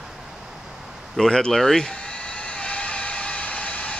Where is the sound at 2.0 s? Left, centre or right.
Left.